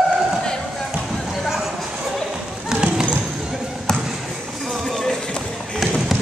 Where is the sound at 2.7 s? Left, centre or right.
Centre.